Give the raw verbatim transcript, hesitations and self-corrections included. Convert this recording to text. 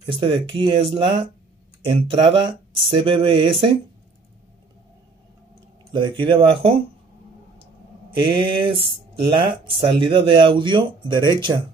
Esta de aquí es la entrada C B B S. La de aquí de abajo es la salida de audio derecha.